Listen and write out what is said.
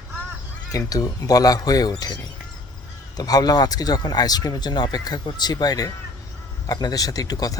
কিন্তু বলা হয়ে ওঠেনি। তো ভাবলাম আজকে যখন আইসক্রিমের জন্য অপেক্ষা করছি বাইরে, আপনাদের সাথে একটু কথা।